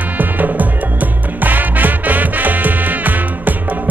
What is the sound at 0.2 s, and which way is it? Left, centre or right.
Music, right.